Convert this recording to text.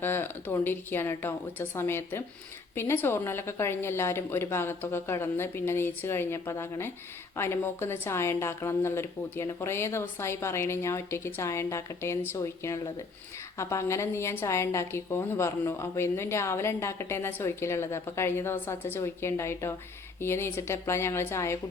തോണ്ടിയിരിക്കുകയാണ് കേട്ടോ ഉച്ച സമയത്ത്. പിന്നെ ചോറിനലൊക്കെ കഴിഞ്ഞ് എല്ലാവരും ഒരു ഭാഗത്തൊക്കെ കിടന്ന് പിന്നെ നീച്ച് കഴിഞ്ഞപ്പോൾ അതങ്ങനെ അനുമോക്കൊന്ന് ചായ ഉണ്ടാക്കണം എന്നുള്ളൊരു പൂതിയാണ്. കുറേ ദിവസമായി പറയണേ ഞാൻ ഒറ്റയ്ക്ക് ചായ ഉണ്ടാക്കട്ടെ എന്ന് ചോദിക്കണുള്ളത്. അപ്പോൾ അങ്ങനെ നീ ഞാൻ ചായ ഉണ്ടാക്കിക്കോ എന്ന് പറഞ്ഞു. അപ്പോൾ എന്നും രാവിലെ ഉണ്ടാക്കട്ടെ എന്നാണ് ചോദിക്കലുള്ളത്. അപ്പോൾ കഴിഞ്ഞ ദിവസം അച്ഛൻ ചോദിക്കുകയുണ്ടായിട്ടോ, ഈ നീച്ചിട്ട് എപ്പോഴാണ് ഞങ്ങൾ ചായ